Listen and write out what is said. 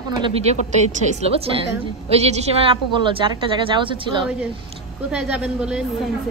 এখন হলো ভিডিও করতে ইচ্ছা হয়েছিল, বুঝছেন? ওই যে জিসিমার আপু বললো যে আরেকটা জায়গায় যাওয়া উচিত ছিল। কোথায় যাবেন বলে?